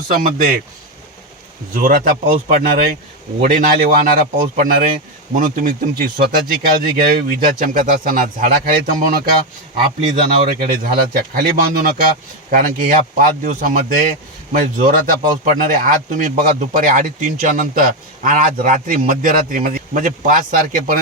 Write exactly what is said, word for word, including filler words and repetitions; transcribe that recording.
दिवसामध्ये जोराचा पाऊस पडणार आहे, ओढे नाले वाहणारा पाऊस पडणार आहे. म्हणून तुम्ही तुमची स्वतःची काळजी घ्यावी. विजा चमकत असताना झाडाखाली थांबवू नका, आपली जनावराकडे झाडाच्या खाली बांधू नका, कारण की ह्या पाच दिवसामध्ये म्हणजे जोराचा पाऊस पडणार आहे. आज तुम्ही बघा दुपारी अडीच तीनच्या नंतर आणि आज रात्री मध्यरात्री म्हणजे म्हणजे पाच तारखेपर्यंत.